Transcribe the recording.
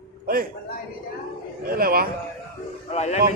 เฮ้ย เฮ้ยอะไรวะ อะไรไล่ไม่